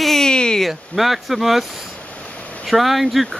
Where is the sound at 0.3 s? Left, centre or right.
Centre.